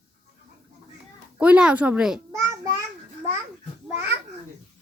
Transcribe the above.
কইলাও সব রে।